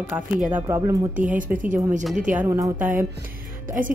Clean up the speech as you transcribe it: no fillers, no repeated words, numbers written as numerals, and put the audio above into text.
काफ़ी ज़्यादा प्रॉब्लम होती है, स्पेशली जब हमें जल्दी तैयार होना होता है। तो ऐसी।